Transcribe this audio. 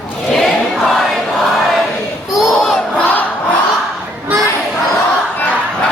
ยิ้มบ่อยๆพูดเพราะเพราะไม่ทะเลาะกับใคร